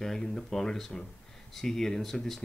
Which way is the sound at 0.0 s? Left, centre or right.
Centre.